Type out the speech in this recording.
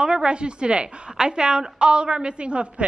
All of our brushes today. I found all of our missing hoof